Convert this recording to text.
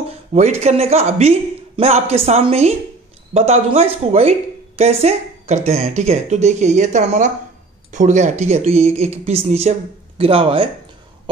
White करने का अभी मैं आपके सामने ही बता दूंगा इसको वाइट कैसे करते हैं, ठीक है। तो देखिए ये था हमारा फूट गया, ठीक है। तो ये एक पीस नीचे गिरा हुआ है।